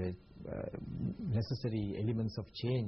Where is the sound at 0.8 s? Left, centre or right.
Centre.